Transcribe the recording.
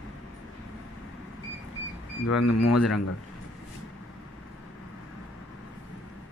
இது வந்து மோதிரங்கள்.